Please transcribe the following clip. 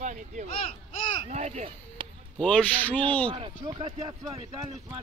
Пошел. Что хотят с вами? Дальнюю смотри.